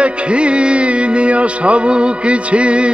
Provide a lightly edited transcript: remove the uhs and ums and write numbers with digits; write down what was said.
ଦେଖିନିଅ ସବୁ କିଛି।